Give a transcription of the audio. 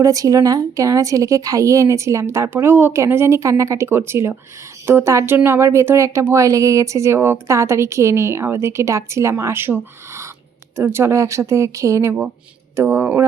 ছিল না, কেননা ছেলেকে খাইয়ে এনেছিলাম, তারপরেও ও কেন জানি কান্নাকাটি করছিল। তো তার জন্য আবার ভেতরে একটা ভয় লেগে গেছে যে ও তাড়াতাড়ি খেয়ে নে। আর ওদেরকে ডাকছিলাম আসো, তো চলো একসাথে খেয়ে নেব। তো ওরা।